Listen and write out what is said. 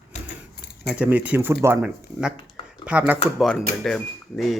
น่าจะมีทีมฟุตบอลเหมือนนักภาพนักฟุตบอลเหมือนเดิมนี่